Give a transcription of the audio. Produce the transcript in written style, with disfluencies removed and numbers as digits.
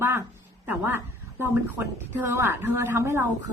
บ้าง แต่ว่าเราเป็นคนเธออ่ะ เธอทำให้เราเค